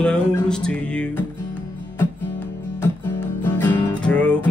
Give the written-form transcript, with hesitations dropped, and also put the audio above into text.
Close to you. Draw.